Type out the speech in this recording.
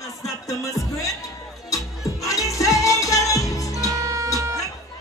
Stop the great.